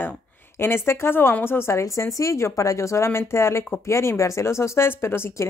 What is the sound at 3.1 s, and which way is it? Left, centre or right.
Speech, left.